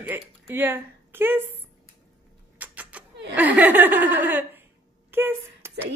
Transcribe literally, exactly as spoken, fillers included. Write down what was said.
Yeah. Kiss. Kiss.